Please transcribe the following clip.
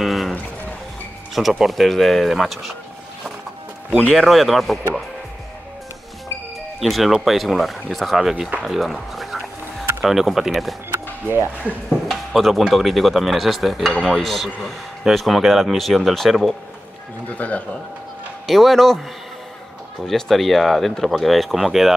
Son soportes de machos. Un hierro y a tomar por culo. Y un silentblock para disimular. Y está Javi aquí ayudando. Javi, Javi. Que ha venido con patinete. Yeah. Otro punto crítico también es este, que ya como veis, ya veis cómo queda la admisión del servo. Es un detallazo, ¿eh? Y bueno, pues ya estaría dentro para que veáis cómo queda.